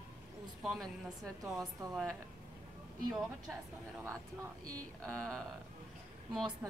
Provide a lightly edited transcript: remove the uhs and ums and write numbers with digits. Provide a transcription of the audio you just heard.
U spomen na sve to ostala je i ova česma, verovatno, i most na